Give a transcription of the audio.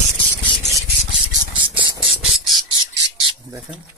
দেখেন।